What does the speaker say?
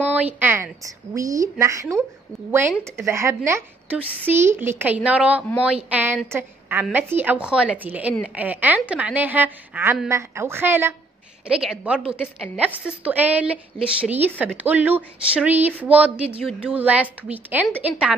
My aunt. We نحن، went ذهبنا، to see لكي نرى، my aunt عمتي أو خالتي، لأن aunt معناها عمة أو خالة. رجعت برضو تسأل نفس السؤال لشريف، فبتقول له: شريف، what did you do last weekend؟ انت.